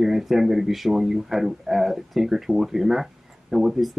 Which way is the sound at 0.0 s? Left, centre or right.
Centre.